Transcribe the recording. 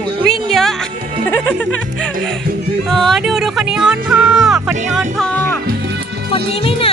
วิ่งเยอะ อ๋อดูคนนี้อ้อนพ่อ คนนี้อ้อนพ่อ คนนี้ไม่หนา